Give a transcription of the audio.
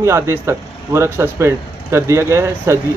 आदेश तक work suspend कर दिया गया है।